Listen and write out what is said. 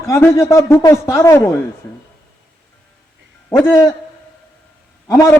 কাঁধে যে তার দুটো স্টারও রয়েছে। ও যে আমার।